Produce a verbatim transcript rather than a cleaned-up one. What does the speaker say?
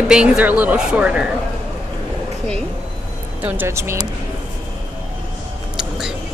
Bangs are a little shorter. Okay. Don't judge me. Okay.